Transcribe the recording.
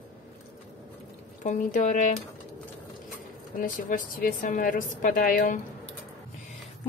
Pomidory, one się właściwie same rozpadają.